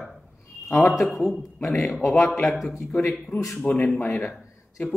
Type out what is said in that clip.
আমার তো খুব মানে অবাক লাগতো কি করে ক্রুশ বোনেন মায়েরা। সে।